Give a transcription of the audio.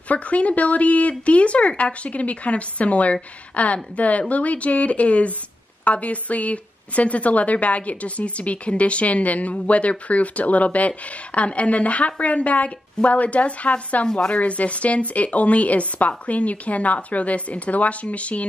For cleanability, these are actually gonna be kind of similar. The Lily Jade is obviously, since it's a leather bag, it just needs to be conditioned and weatherproofed a little bit. And then the Hat Brand bag, while it does have some water resistance, it only is spot clean. You cannot throw this into the washing machine.